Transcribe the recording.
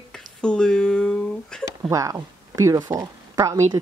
Flew. Wow. Beautiful. Brought me to